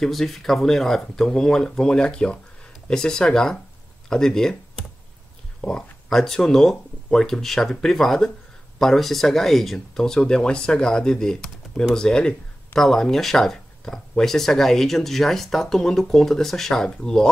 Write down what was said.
E ficar vulnerável. Então vamos olhar aqui, ó. SSH add, ó, adicionou o arquivo de chave privada para o SSH agent. Então se eu der um SSH add "-l", tá lá a minha chave. Tá? O SSH agent já está tomando conta dessa chave.